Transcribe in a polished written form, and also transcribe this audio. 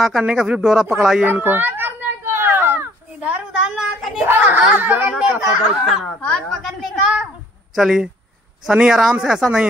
करने का, सिर्फ डोरा पकड़ाइए इनको। इधर उधर ना करने का, हाथ पकड़ने का, हाथ पकड़ने का। चलिए सनी आराम से, ऐसा नहीं।